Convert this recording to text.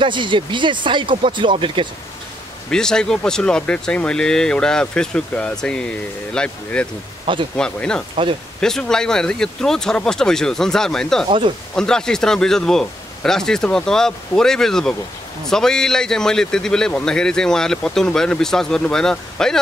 विजय शाहीको पछिल्लो अपडेट के छ? विजय शाहीको पछिल्लो अपडेट चाहिँ मैले एउटा फेसबुक चाहिँ लाइभ हेरेको थिएँ। हजुर। उहाँको होइन? हजुर। फेसबुक लाइभमा हेर्दा यत्रो छरपष्ट भइसक्यो संसारमा होइन त? हजुर। अन्तर्राष्ट्रिय स्तरमा बेइज्जत भयो, राष्ट्रिय स्तरमा त पोरै बेइज्जत भएको। सबैलाई चाहिँ मैले त्यति बेलै भन्दाखेरि चाहिँ उहाँहरूले पत्याउनु भएन, विश्वास गर्नु भएन होइन।